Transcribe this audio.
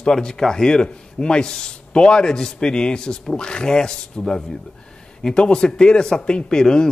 História de carreira, uma história de experiências para o resto da vida. Então você ter essa temperança.